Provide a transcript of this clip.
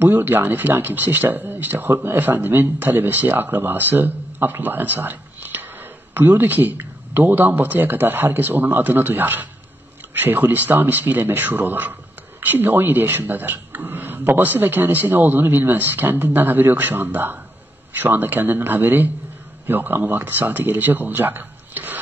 Buyurdu yani filan kimse işte efendimin talebesi, akrabası Abdullah Ensari. Buyurdu ki doğudan batıya kadar herkes onun adını duyar. Şeyhülislam ismiyle meşhur olur. Şimdi 17 yaşındadır. Babası ve kendisi ne olduğunu bilmez. Kendinden haberi yok şu anda. Şu anda kendinden haberi yok ama vakti saati gelecek olacak.